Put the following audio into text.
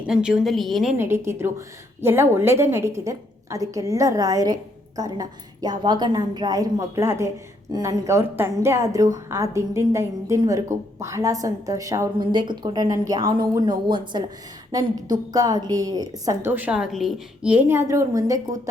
ನನ್ನ ಜೀವನದಲ್ಲಿ ಏನೇ ನಡೀತಿದ್ರು ಎಲ್ಲ ಒಳ್ಳೆಯದೇ ನಡೀತಿದೆ, ಅದಕ್ಕೆಲ್ಲ ರಾಯರೇ ಕಾರಣ. ಯಾವಾಗ ನಾನು ರಾಯರ ಮಗಳಾದೆ, ನನ್ಗೆ ಅವ್ರ ತಂದೆ ಆದರು, ಆ ದಿನದಿಂದ ಇಂದಿನವರೆಗೂ ಬಹಳ ಸಂತೋಷ. ಅವ್ರ ಮುಂದೆ ಕೂತ್ಕೊಂಡ್ರೆ ನನ್ಗೆ ಯಾವ ನೋವು ನೋವು ಅನಿಸಲ್ಲ. ನನ್ಗೆ ದುಃಖ ಆಗಲಿ ಸಂತೋಷ ಆಗಲಿ ಏನೇ ಆದರೂ ಅವ್ರ ಮುಂದೆ ಕೂತ.